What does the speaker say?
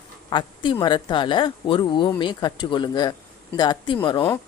அத்தி மரத்தால் ஒரு உவமையை கற்றுக்கொள்ளுங்க. இந்த அத்தி மரம்